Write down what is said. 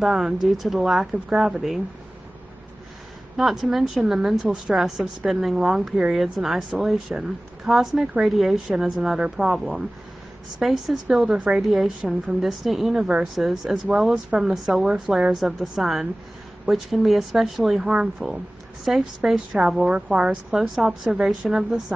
Bone due to the lack of gravity. Not to mention the mental stress of spending long periods in isolation. Cosmic radiation is another problem. Space is filled with radiation from distant universes as well as from the solar flares of the sun, which can be especially harmful. Safe space travel requires close observation of the sun.